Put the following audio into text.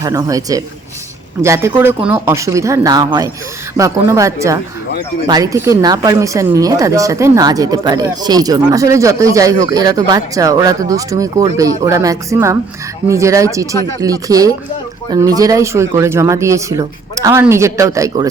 হয়েছে, যাতে করে কোনো অসুবিধা না হয় বা কোনো বাচ্চা বাড়ি থেকে না পারমিশন নিয়ে তাদের সাথে না যেতে পারে, সেই জন্য। আসলে যতই যাই হোক, এরা তো বাচ্চা, ওরা তো দুষ্টুমি করবেই। ওরা ম্যাক্সিমাম নিজেরাই চিঠি লিখে নিজেরাই সই করে জমা দিয়েছিল। আমার নিজেরটাও তাই করে।